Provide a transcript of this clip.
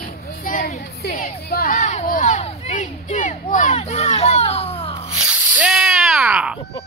7, 6, 5, 4, 3, 2, 1, go! Yeah!